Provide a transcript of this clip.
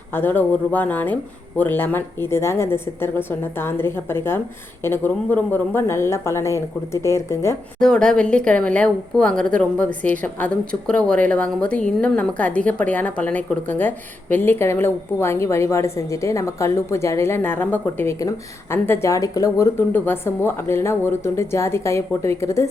அதோட 1 ரூபா நாணயம், ஒரு லெமன். இதுதாங்க இந்த சித்தர்கள் சொன்ன தாந்திரிக பரிகாரம். எனக்கு ரொம்ப ரொம்ப ரொம்ப நல்ல பலனை எனக்கு கொடுத்துட்டே இருக்குங்க. அதோட வெள்ளிக்கிழமையில் உப்பு வாங்குறது ரொம்ப விசேஷம். அதுவும் சுக்கிர ஓரையில் வாங்கும்போது இன்னும் நமக்கு அதிகப்படியான பலனை கொடுக்குங்க. வெள்ளிக்கிழமையில் உப்பு வாங்கி வழிபாடு செஞ்சுட்டு நம்ம கல்லுப்பு ஜாடியில் நிரம்ப கொட்டி வைக்கணும். அந்த ஜாடிக்குள்ளே ஒரு துண்டு வசம்போ அப்படி இல்லைன்னா ஒரு துண்டு ஜாதிக்காயை போட்டு வைக்கிறது.